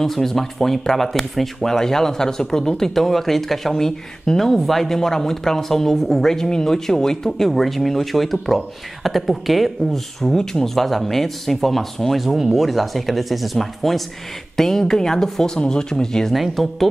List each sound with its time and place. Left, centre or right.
0.0 s speech: centre
10.2 s speech: centre
16.3 s speech: centre